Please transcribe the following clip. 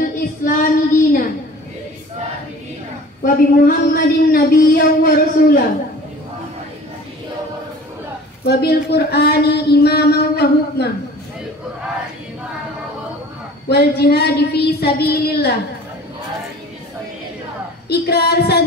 Islami dina wa bi Muhammadin nabiyyan wa rasulah wa bil Qur'ani imaman wa hukma wal jihadi fi sabilillah. Ikrar.